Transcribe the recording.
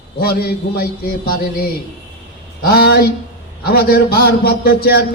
ঘরে ঘুমাইতে পারেনি। তাই আমাদের ভারপ্রাপ্ত চেয়ারম্যান।